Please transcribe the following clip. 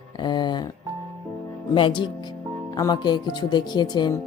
Magic আমাকে কিছু দেখিয়েছেন।